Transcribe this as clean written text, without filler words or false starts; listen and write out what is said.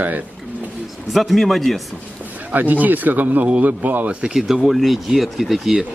Затмим Одессу. А детей сколько много улыбалось, такие довольные детки такие.